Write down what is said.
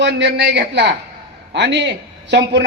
निर्णय घेतला आणि संपूर्ण.